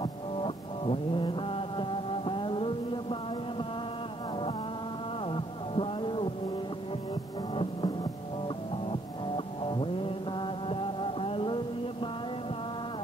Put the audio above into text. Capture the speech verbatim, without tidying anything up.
When I die, hallelujah, by and by, I'll fly away. When I die, hallelujah, by and by.